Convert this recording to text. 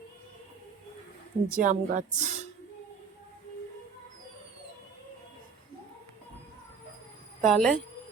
জাম গাছ। তাহলে।